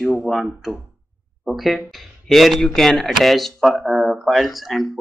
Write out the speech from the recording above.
you want to. Okay, here you can attach files and